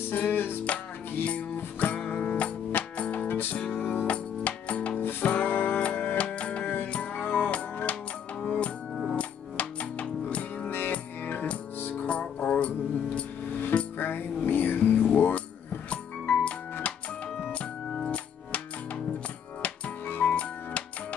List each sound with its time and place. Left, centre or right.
0.1 s music: left
0.7 s music: left
3.3 s music: left
5.8 s music: left
6.6 s music: left
6.9 s music: left
7.2 s music: left
11.9 s music: left
13.5 s music: left
15.9 s music: left
17.5 s organ: left
20.1 s music: left